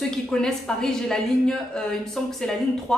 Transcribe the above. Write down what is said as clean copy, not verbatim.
Ceux qui connaissent Paris, j'ai la ligne, il me semble que c'est la ligne 3.